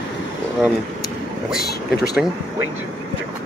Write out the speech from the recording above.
That's interesting. Wait.